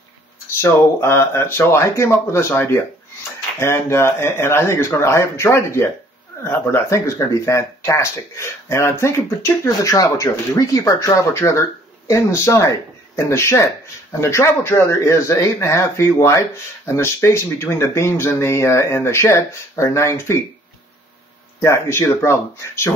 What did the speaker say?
So I came up with this idea, and I think it's going to. I haven't tried it yet, but I think it's going to be fantastic. And I'm thinking particularly the travel trailer. We keep our travel trailer inside in the shed, and the travel trailer is 8.5 feet wide, and the spacing between the beams and the shed are 9 feet. Yeah, you see the problem. So.